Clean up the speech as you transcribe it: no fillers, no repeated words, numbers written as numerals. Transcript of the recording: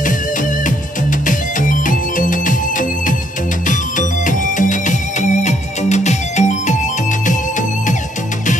(no speech)